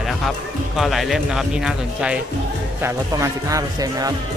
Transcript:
แล้วครับ ก็หลายเล่มนะครับที่น่าสนใจ แต่ลดประมาณ 15%นะครับ